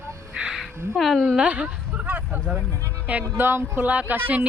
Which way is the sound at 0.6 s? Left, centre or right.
Centre.